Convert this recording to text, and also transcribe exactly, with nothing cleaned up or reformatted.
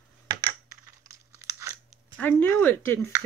I knew it didn't fit.